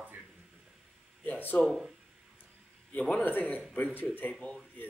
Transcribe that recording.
You're doing with it. Yeah, so one of the things I bring to the table is.